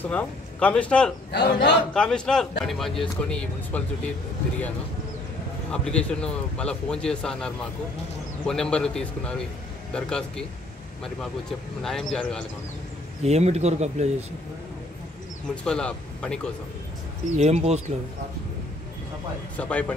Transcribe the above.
Commissioner commissioner పని బంద్ చేసుకొని ఈ మున్సిపల్ చుట్టి తిరిగాను. అప్లికేషన్ మళ్ళీ ఫోన్ చేస్తా అన్నారు. మాకు ఫోన్ నెంబర్ తీసుకున్నారు దరఖాస్తుకి. మరి మాకు న్యాయం జరగాలి మాకు. ఏమిటి కొరకు అప్లై చేశారు? మున్సిపల్ పని కోసం. ఏం పోస్టులు? సఫాయి పని.